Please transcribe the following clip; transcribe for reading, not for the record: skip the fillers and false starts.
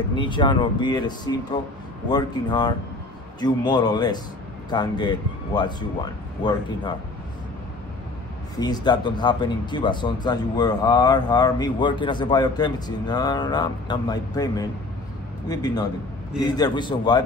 Technician or be it a simple working hard, you more or less can get what you want, working hard. Things that don't happen in Cuba. Sometimes you work hard, hard, me working as a biochemist, no, and my payment will be nothing. This is the reason why.